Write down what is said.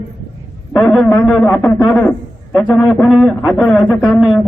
बहुजन बांधव आपण काढू, त्याच्यामुळे कोणी हातबल व्हायचं काम नाही.